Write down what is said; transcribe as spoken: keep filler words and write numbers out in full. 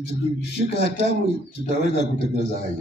Tukishika hatamu tutaweza kutekeleza hayo.